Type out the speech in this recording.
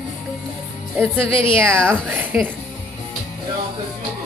It's a video.